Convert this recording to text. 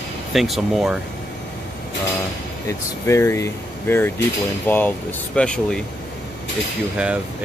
Think some more. It's very, very deeply involved, especially if you have